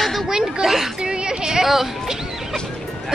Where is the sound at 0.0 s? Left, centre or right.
Centre.